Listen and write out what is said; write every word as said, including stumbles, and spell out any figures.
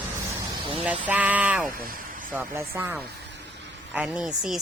ถุงละเศร้าสอบละเศร้า อันนี้สี่